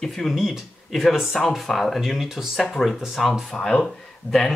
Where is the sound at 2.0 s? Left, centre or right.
Centre.